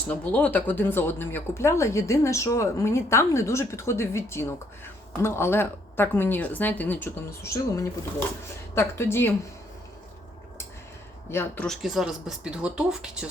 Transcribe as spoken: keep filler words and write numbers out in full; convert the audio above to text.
Було так, один за одним я купляла. Єдине, що мені там не дуже підходив відтінок. Ну, але так мені, знаєте, нічого там не сушило, мені подобалося. Так, тоді я трошки зараз без підготовки, чесно.